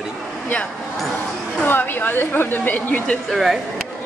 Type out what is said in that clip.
Yeah. So what we ordered from the menu just arrived.